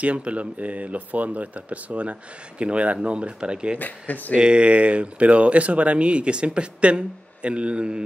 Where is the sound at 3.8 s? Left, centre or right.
Left.